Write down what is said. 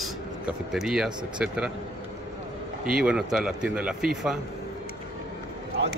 Cafeterías, etcétera. Y bueno, está la tienda de la FIFA.